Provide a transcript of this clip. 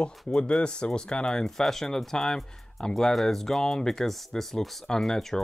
With this, it was kind of in fashion at the time. I'm glad it's gone because this looks unnatural.